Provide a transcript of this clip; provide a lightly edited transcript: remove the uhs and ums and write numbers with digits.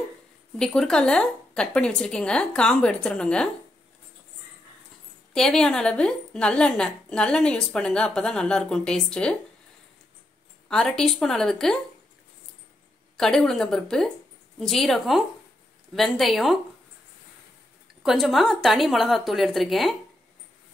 இப்படி குறுக்கால கட் பண்ணி வச்சுருக்கேங்க. காம்பு எடுத்துடணுங்க. தேவையான அளவு நல்லெண்ணெய் யூஸ் பண்ணுங்க, அப்போ தான் நல்லாயிருக்கும் டேஸ்ட்டு. அரை டீஸ்பூன் அளவுக்கு கடுகு உளுந்தம்பருப்பு, ஜீரகம், வெந்தயம், கொஞ்சமாக தனி மிளகாத்தூள் எடுத்திருக்கேன்.